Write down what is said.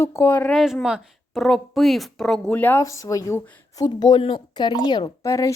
Куарежма пропив, прогуляв свою футбольну кар'єру.